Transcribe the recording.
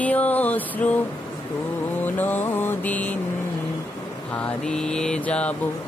অশ্রু কোনো দিন হারিয়ে যাব।